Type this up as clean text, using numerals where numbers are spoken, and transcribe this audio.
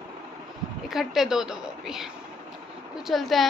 इकट्ठे दो दो वो भी। तो चलते हैं।